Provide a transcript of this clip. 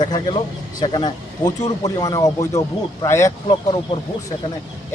দেখা গেল সেখানে প্রচুর পরিমাণে অবৈধ ভোট, প্রায় 1 লক্ষের উপর ভোট সেখানে।